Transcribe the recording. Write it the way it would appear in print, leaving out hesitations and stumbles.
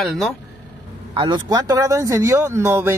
¿No? ¿A los cuántos grados encendió?